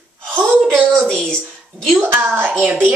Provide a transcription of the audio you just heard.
Who does this? You are embarrassing.